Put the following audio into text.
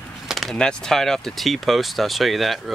And that's tied off the T-post. I'll show you that real